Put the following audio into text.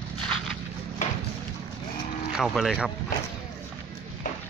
เข้าไปเลยครับ